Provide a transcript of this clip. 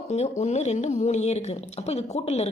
இங்கே 1 2 3 ஏ இருக்குது. அப்போ இது கூட்டலில்.